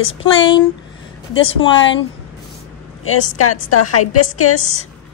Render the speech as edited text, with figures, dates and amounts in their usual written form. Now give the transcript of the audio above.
Is plain. This one is got the hibiscus.